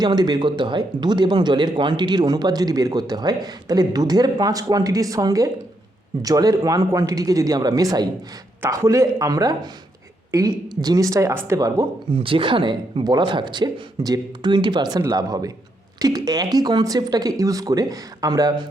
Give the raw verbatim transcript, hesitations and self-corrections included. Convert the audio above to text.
আমাদের বের করতে হয়, দুধ এবং জলের কোয়ান্টিটির অনুপাত যদি বের করতে হয়, তাহলে দুধের পাঁচ কোয়ান্টিটির সঙ্গে জলের ওয়ান কোয়ান্টিটিকে যদি আমরা মেশাই, তাহলে আমরা এই জিনিসটায় আসতে পারবো যেখানে বলা থাকছে যে টোয়েন্টি পার্সেন্ট লাভ হবে। ঠিক একই কনসেপ্টটাকে ইউজ করে আমরা।